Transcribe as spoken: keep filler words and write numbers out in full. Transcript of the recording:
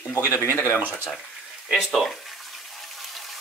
Un poquito de pimienta que le vamos a echar. Esto.